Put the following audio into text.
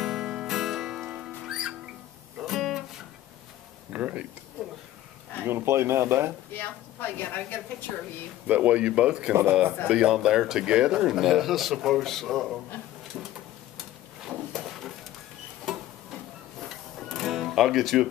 Great. You gonna play now, Dad? Yeah, I'll probably get a picture of you. That way you both can be on there together. And I suppose so. I'll get you a